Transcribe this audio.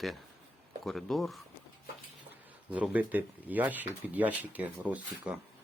Коридор, зробити ящик, під ящики Ростіка.